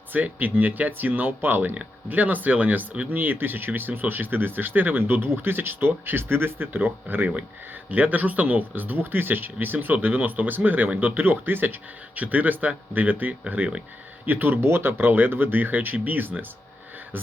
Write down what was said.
Це підняття цін на опалення для населення з 1866 гривень до 2163 гривень. Для держустанов з 2898 гривень до 3409 гривень. І турбота про ледве дихаючий бізнес.